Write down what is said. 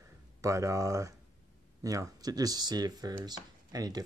But you know, just to see if there's any difference.